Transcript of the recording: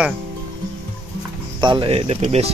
Tale depe besi.